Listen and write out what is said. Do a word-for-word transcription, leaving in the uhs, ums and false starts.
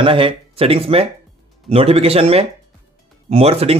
है सेटिंग्स में, नोटिफिकेशन में, मोर सेटिंग्स।